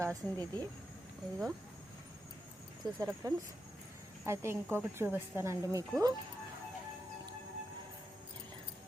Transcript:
కాసింది ఇది. ఇదిగో చూసారా ఫ్రెండ్స్. అయితే ఇంకొకటి చూపిస్తానండి మీకు.